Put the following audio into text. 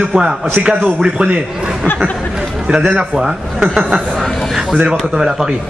Points. C'est cadeau, vous les prenez. C'est la dernière fois, hein. Vous allez voir quand on va aller à Paris.